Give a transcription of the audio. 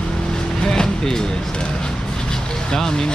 Candies，然后明。